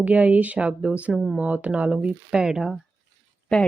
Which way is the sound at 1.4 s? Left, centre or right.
Right.